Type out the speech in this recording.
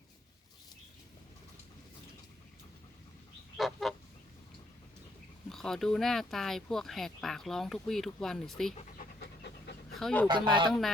ขอดูหน้าตาไอ้พวกแหกปากร้องทุกวี่ทุกวันหน่อยสิ เขาอยู่กันมาตั้งนาน